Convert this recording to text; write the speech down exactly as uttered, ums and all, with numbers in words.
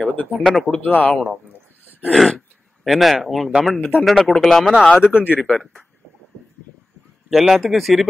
வந்து தண்டனை கொடுத்துதான் ஆகணும். என்ன உனக்கு தமன் தண்டனை கொடுக்கலாமான்னா அதுக்கும் சிரிப்பாரு. எல்லாத்துக்கும் சிரிப்பு.